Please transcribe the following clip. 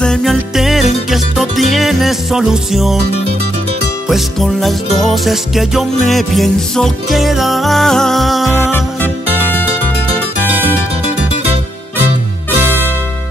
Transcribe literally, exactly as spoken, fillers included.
Se me alteren que esto tiene solución, pues con las dos es que yo me pienso quedar.